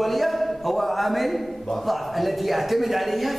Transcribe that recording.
هو عامل ضعف التي يعتمد عليها.